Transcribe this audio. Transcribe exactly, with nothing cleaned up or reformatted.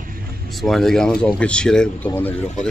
Ismoil akamiz olib ketish kerak, bu tomondan yura qoling.